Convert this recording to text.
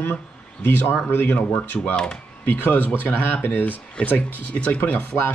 These aren't really gonna work too well because what's gonna happen is it's like putting a flash.